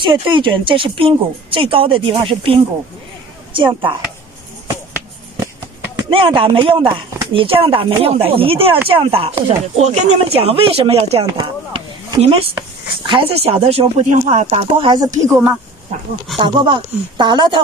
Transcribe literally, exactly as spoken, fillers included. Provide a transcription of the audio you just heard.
穴对准，这是髌骨，最高的地方是髌骨，这样打，那样打没用的，你这样打没用的，一定要这样打。我跟你们讲，为什么要这样打？你们孩子小的时候不听话，打过孩子屁股吗？打过，打过吧？打了他。